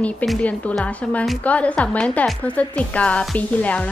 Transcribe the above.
นี้เป็นเดือนตุลาใช่ไหมก็จะสั่งมาตั้งแต่พฤศจิกาปีที่แล้วนะ